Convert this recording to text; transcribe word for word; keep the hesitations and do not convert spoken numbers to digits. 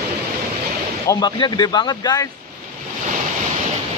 Ombaknya gede banget guys.